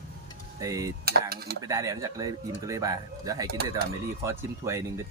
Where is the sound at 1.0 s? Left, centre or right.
Right.